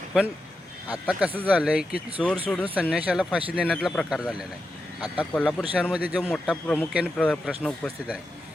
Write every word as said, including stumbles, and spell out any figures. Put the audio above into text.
पण आता कसं झालं आहे की चोर सोडून संन्याशाला फाशी देण्यातला प्रकार झालेला आहे. आता कोल्हापूर शहरामध्ये जो मोठा प्रामुख्याने प्र प्रश्न उपस्थित आहे.